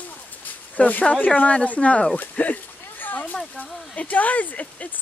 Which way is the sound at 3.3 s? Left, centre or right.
Left.